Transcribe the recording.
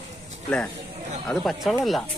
അല്ലേ? അത് പച്ചവെള്ളമല്ല.